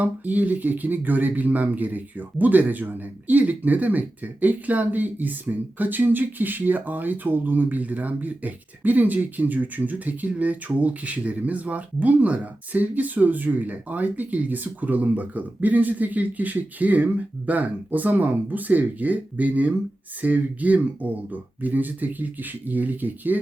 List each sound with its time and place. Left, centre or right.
0.0 s speech: right